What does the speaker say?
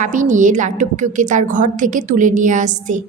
চাবি নিয়ে লাটুককে তার ঘর থেকে তুলে নিয়ে আসতে।